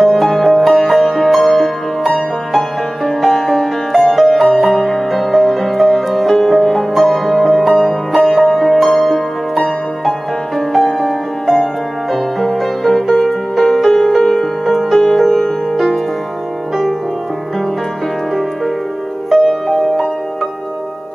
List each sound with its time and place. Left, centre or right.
0.0 s music: centre
13.8 s music: centre
14.1 s music: centre
19.3 s music: centre